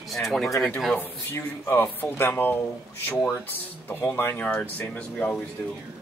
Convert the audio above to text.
And we're going to do a few full demo, shorts, the whole 9 yards, same as we always do.